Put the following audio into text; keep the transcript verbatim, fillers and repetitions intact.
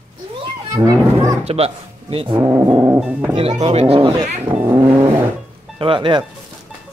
Coba nih. Ini Kobe, coba lihat. Coba lihat.